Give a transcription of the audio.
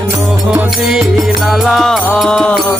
নদী নালা।